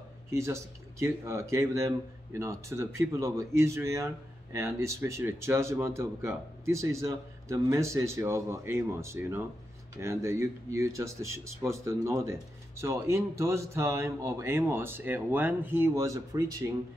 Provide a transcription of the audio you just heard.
He just gave them to the people of Israel, and especially judgment of God. This is the message of Amos, and you just supposed to know that. So in those time of Amos, when he was preaching.